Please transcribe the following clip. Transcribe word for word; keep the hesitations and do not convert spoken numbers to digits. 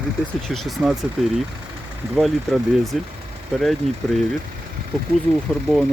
дві тисячі шістнадцятий рік, два літра дизель, передній привід, по кузову фарбовано.